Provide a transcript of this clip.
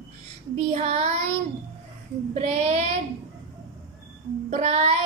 Behind, bread, bright.